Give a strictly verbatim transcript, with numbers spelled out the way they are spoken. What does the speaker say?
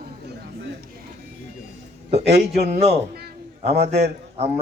তো এই জন্য আমাদের আমরা।